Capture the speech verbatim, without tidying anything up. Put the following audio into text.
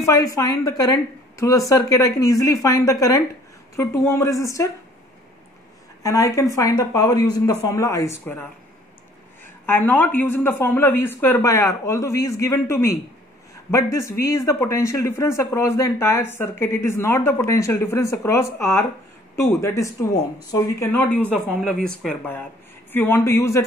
If I find the current through the circuit, I can easily find the current through two ohm resistor, and I can find the power using the formula I square R. I am not using the formula V square by R, although V is given to me, but this V is the potential difference across the entire circuit. It is not the potential difference across R two, that is two ohm. So we cannot use the formula V square by R. If you want to use that